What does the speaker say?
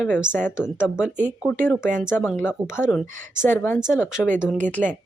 व्यवसायातून तब्बल 1 कोटी रुपयांचा बंगला उभारून सर्वांचं लक्ष वेधून घेतलंय.